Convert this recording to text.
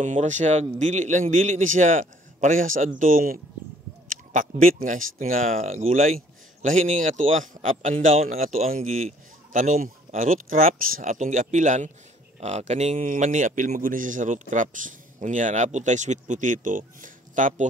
Mura siya dili ni siya parehas adtong pakbit nga gulay. Lahi ni nga atoa, up and down ang ato ang gitanom, root crops atong giapilan. Kaning mani apil maguni siya sa root crops. Unya naa po tay sweet potato. Tapos.